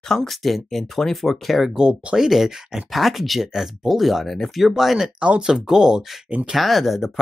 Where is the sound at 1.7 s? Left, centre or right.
Centre.